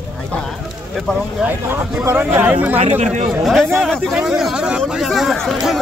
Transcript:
हे परवानगी आहे? आपली परवानगी आहे, मी मान्य करतो. नाही, नाही, अधिकारी.